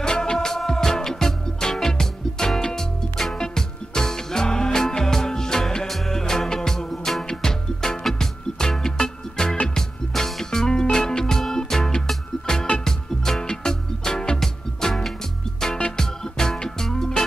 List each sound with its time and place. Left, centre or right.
0.0 s music: centre